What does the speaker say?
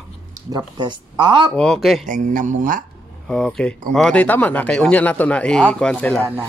Drop test. Up! Okay. Tingnan mo nga. Okay. Oh, di tama na kay unya na to na i-kuan sila. Na.